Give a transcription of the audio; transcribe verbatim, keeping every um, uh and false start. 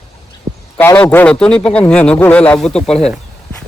કાળો ઘોડો તો નહીં, પણ કોઈક નેનો ઘોડો લાવવો તો પડે.